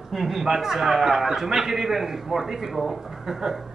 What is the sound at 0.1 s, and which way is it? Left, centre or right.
A man's voice, centre.